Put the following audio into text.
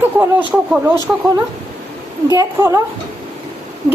खोलो उसको, खोलो उसको, खोलो गेट खोलो।